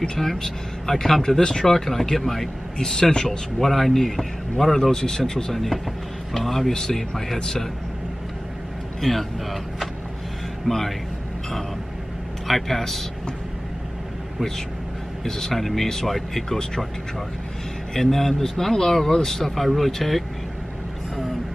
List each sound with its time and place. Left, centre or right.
0.2 s a man's voice: centre
1.4 s speech: left
1.7 s a man's voice: centre
2.8 s speech: left
3.3 s a man's voice: centre
6.7 s speech: left
7.0 s a man's voice: centre
9.0 s a man's voice: centre
12.4 s speech: centre
15.2 s a man's voice: centre
17.9 s a man's voice: centre